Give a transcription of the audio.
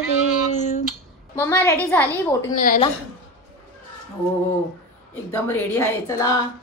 मम्मा ready झाली बोटिंगला जायला? हो, एकदम रेडी आहे, चला.